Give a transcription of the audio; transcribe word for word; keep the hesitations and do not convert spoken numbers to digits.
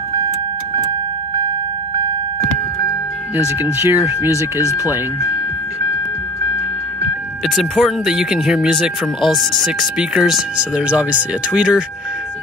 As you can hear, music is playing. It's important that you can hear music from all six speakers, so there's obviously a tweeter.